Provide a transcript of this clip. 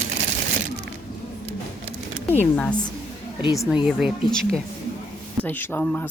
І в нас різної випічки. Зайшла в магазин.